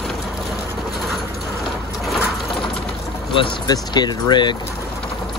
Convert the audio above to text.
Less sophisticated rig.